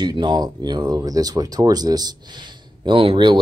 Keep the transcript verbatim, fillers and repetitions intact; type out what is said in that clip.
Shooting all, you know, over this way towards this. The only real way.